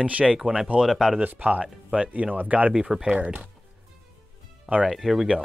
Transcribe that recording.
Shake when I pull it up out of this pot, but you know, I've got to be prepared. All right, here we go.